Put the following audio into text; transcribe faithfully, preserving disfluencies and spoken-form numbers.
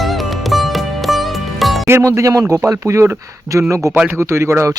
এর মধ্যে যেমন গোপাল পুজোর জন্য গোপাল ঠাকুর তৈরি করা হচ্ছে।